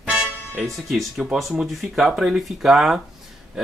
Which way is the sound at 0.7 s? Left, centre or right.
Centre.